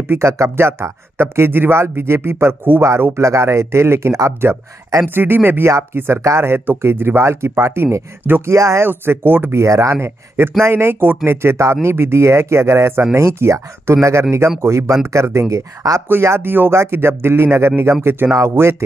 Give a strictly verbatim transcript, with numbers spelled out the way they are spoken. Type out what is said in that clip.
का कब्जा था तब केजरीवाल बीजेपी पर खूब आरोप लगा रहे थे, लेकिन अब जब एमसीडी में भी आपकी सरकार है तो केजरीवाल की पार्टी ने जो किया है उससे कोर्ट भी हैरान है। इतना ही नहीं, कोर्ट ने चेतावनी भी दी है कि अगर ऐसा नहीं किया तो नगर निगम को ही बंद कर देंगे। आपको याद ही होगा कि जब दिल्ली नगर निगम के चुनाव हुए थे।